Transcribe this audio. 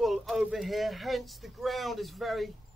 Over here, hence the ground is very